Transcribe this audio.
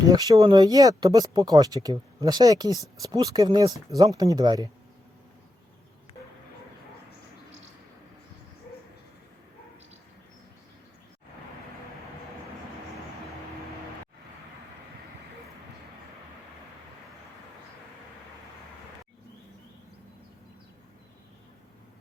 Якщо воно є, то без покажчиків, лише якісь спуски вниз, замкнені двері.